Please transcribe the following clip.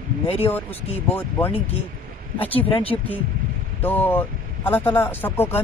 मेरी और उसकी बहुत बॉन्डिंग थी, अच्छी फ्रेंडशिप थी। तो अल्लाह ताला सबको।